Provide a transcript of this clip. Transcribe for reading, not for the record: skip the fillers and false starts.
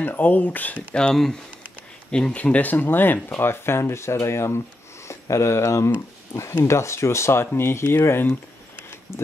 An old incandescent lamp. I found it at a industrial site near here, and